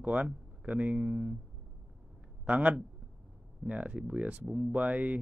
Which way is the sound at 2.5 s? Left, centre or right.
Right.